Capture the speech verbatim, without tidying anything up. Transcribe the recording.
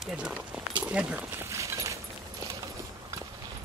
Dead bird. Dead bird.